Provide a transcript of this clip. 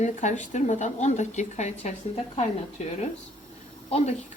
Karıştırmadan 10 dakika içerisinde kaynatıyoruz. 10 dakika.